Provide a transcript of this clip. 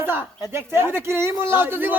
দেখছে? তুই কি রে মোল্লা তো জীবন।